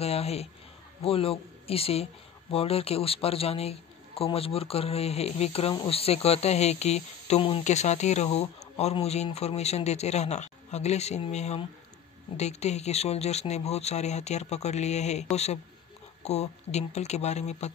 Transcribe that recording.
गया है। वो लोग इसे बॉर्डर के उस पार जाने को मजबूर कर रहे हैं। विक्रम उससे कहता है कि तुम उनके साथ ही रहो और मुझे इन्फॉर्मेशन देते रहना। अगले सीन में हम देखते हैं कि सोल्जर्स ने बहुत सारे हथियार पकड़ लिए हैं। वो सबको डिम्पल के बारे में पता।